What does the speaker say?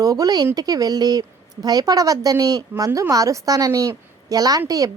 రోగుల ఇంటికి వెళ్ళి భయపడవద్దని, మందు మారుస్తానని, ఎలాంటి.